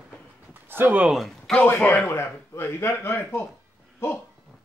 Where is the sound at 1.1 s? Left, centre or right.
Centre.